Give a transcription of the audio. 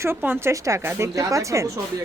50 টাকা, দেখতে পাচ্ছেন?